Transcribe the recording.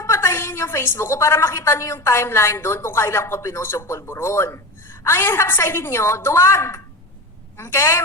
Patayin yung Facebook ko para makita niyo yung timeline doon kung kailan ko pinost yung polvoron. Ang hirap sa inyo, duwag. Okay?